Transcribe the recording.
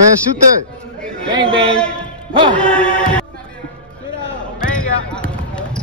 Man, shoot that. Bang, bang. Huh. Bang out.